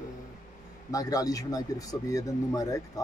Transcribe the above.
Nagraliśmy najpierw sobie jeden numerek, tak?